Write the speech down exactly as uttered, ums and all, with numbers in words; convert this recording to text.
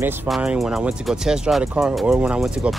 Misfiring when I went to go test drive the car or when I went to go